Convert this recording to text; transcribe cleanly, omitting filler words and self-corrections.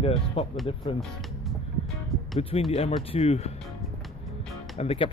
Spot the difference between the MR2 and the